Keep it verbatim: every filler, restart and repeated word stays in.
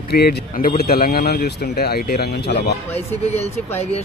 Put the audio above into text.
Create అంటే ఇప్పుడు తెలంగాణ చూస్తుంటే IT రంగం చాలా బాగా వైసీపీ గెలిచి ఫైవ్ ఇయర్స్.